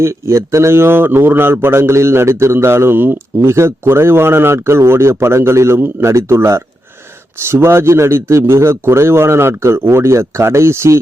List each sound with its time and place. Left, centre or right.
0.0 s a man's voice: right